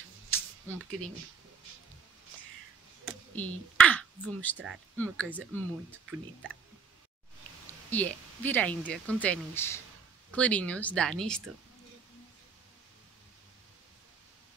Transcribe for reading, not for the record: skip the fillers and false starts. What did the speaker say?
Um bocadinho. E vou mostrar uma coisa muito bonita. E é vir à Índia com ténis clarinhos dá nisto.